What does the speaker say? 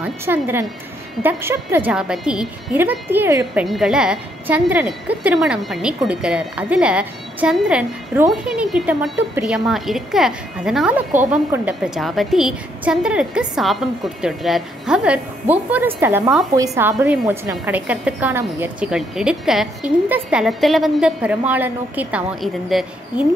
சந்திரன். தக்ஷ பிரஜாபதி 27 பெண்களை சந்திரனுக்கு திருமணம் பண்ணி கொடுக்கிறார். அதில் சந்திரன் ரோஹிணி கிட்ட மட்டும் பிரியமா இருக்க, அதனால கோபம் கொண்ட பிரஜாபதி சந்திரனுக்கு சாபம் கொடுத்துடுறார். அவர் ஒவ்வொரு ஸ்தலமா போய் சாப விமோச்சனம் கிடைக்கிறதுக்கான முயற்சிகள் எடுக்க, இந்த ஸ்தலத்துல வந்து பெருமாளை நோக்கி தவம் இருந்து இந்த